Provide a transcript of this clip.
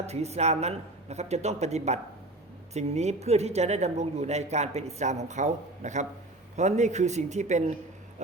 ถืออิสลามนั้นนะครับจะต้องปฏิบัติ สิ่งนี้เพื่อที่จะได้ดำรงอยู่ในการเป็นอิสลามของเขานะครับ เพราะนี่คือสิ่งที่เป็น